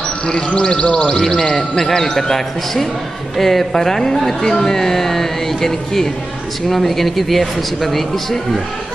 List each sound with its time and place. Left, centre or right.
0.5 s speech: left; by 8.4 s centre